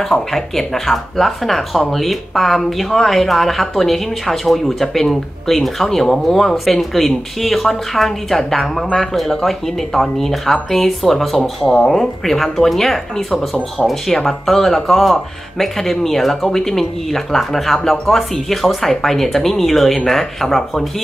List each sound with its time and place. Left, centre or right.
0.1 s speech: centre
13.3 s speech: centre
14.0 s speech: centre